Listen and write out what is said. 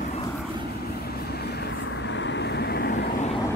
(no speech)